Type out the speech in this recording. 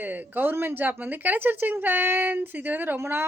Government job வந்து கிடச்சிருச்சுங்க friends. இது வந்து ரொம்ப நாள்.